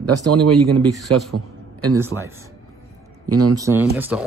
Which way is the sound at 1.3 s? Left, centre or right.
Right.